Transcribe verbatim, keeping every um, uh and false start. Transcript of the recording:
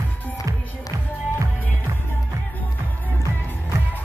The spaceship is landing. Now there's no going back, back.